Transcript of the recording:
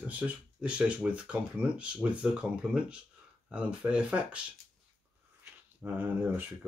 This says with compliments, with the compliments, Alan Fairfax. And who else we got?